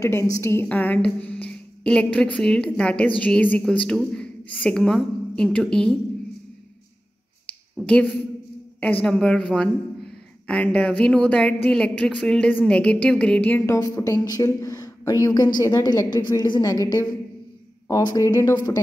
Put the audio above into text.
Density and electric field, that is J is equals to sigma into E, give as number 1. And we know that the electric field is negative gradient of potential, or you can say that electric field is negative of gradient of potential.